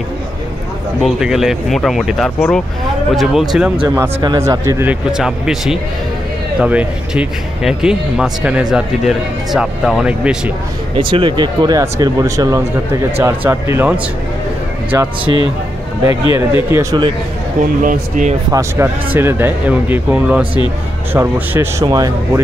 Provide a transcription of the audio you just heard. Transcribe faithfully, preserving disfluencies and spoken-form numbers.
বলতে গেলে মোটামুটি। তারপরও ওই যে বলছিলাম যে মাঝখানে যাত্রীদের একটু চাপ বেশি, তবে ঠিক একই মাঝখানে যাত্রীদের চাপটা অনেক বেশি। এই ছিল এক এক করে আজকের বরিশাল লঞ্চঘাট থেকে চার চারটি লঞ্চ। যাচ্ছি ব্যাক গিয়ারে, দেখি আসলে কোন লঞ্চটি ফার্স্ট ঘাট ছেড়ে দেয় এবং কি কোন লঞ্চটি সর্বশেষ সময়।